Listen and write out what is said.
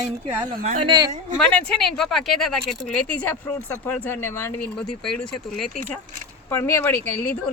અને મને છે ને એના પપ્પા કહેતા હતા કે તું લેતી જા ફ્રૂટ, સફરજન ને માંડવી ને બધું પડ્યું છે, તું લેતી જા. પણ મેં વળી કંઈ લીધું.